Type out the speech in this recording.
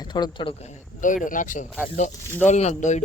થોડુંક થોડુંક દોયડું નાખશું. આ ડોલનું દોયડું.